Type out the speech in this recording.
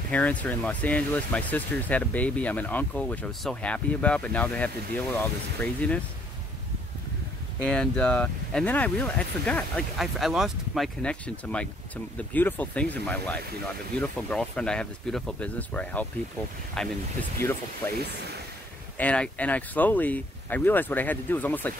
Parents are in Los Angeles. My sister's had a baby. I'm an uncle, which I was so happy about, but now they have to deal with all this craziness. And then I realized, I forgot, like I lost my connection to the beautiful things in my life. You know, I have a beautiful girlfriend. I have this beautiful business where I help people. I'm in this beautiful place. And I slowly, I realized what I had to do was almost like